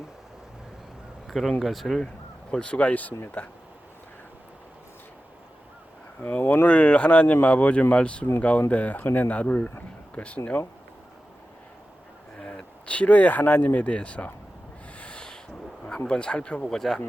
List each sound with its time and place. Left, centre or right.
1.3 s speech: centre
2.5 s speech: left
6.2 s speech: left
12.5 s speech: left
14.9 s owl: left
16.0 s speech: centre
16.6 s speech: centre